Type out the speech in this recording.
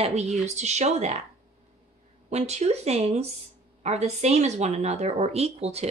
That we use to show that. When two things are the same as one another or equal to,